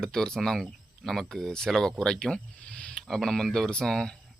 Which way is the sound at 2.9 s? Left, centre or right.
Centre.